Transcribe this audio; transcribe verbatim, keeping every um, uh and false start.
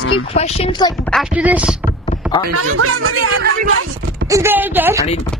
You questions like after this? It's very good. I need.